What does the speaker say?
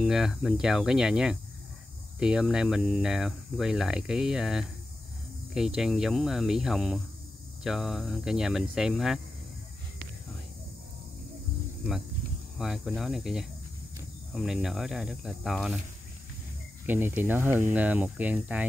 Mình chào cả nhà nha. Thì hôm nay mình quay lại cái cây trang giống Mỹ Hồng cho cả nhà mình xem ha. Rồi. Mặt hoa của nó này cả nhà, hôm nay nở ra rất là to nè. Cây này thì nó hơn một gang tay.